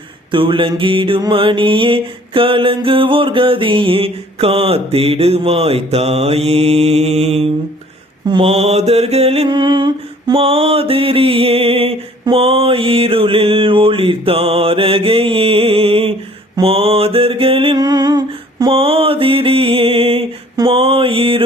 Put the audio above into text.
துலங்கிடும் மணியே கலங்குவோர் கதியே காத்திடுவாய் தாயே. மாதர்களின் மாதிரியே மாயிருளில் ஒளி தாரகையே. மாதர்களின் மாதிரியே மாயிரு.